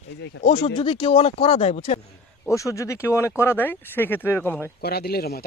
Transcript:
ওষুধ যদি কেউ অনেক করা দেয়, বুঝছেন, ওষুধ যদি কেউ অনেক করা দেয় সেই ক্ষেত্রে এরকম হয়। করা দিলে এরকম হয়।